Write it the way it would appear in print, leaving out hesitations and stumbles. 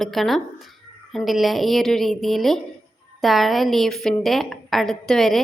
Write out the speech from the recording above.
കൊടുക്കണം. കണ്ടില്ലേ, ഈ ഒരു രീതിയിൽ താഴെ ലീഫിന്റെ അടുത്ത് വരെ.